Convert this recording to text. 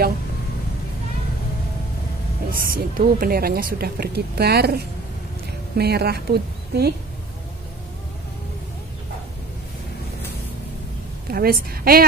Wis, itu benderanya sudah berkibar merah putih. Nah, wis,